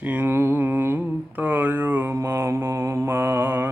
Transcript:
চিন্তয় মম।